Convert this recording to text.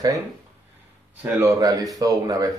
Heim. Se lo realizo una vez.